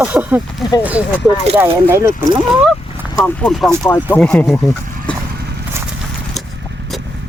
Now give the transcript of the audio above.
เพื่อสิได้อันใดเลยก็เนาะ กองก้นกองกอยตก